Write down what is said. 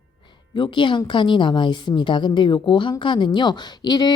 여기 한 칸이 남아 있습니다. 근데 요거 한 칸은요, 1을